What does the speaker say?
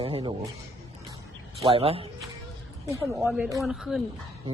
ให้หนู ไหวไหม มีคนบอกว่าเบสอ้วนขึ้น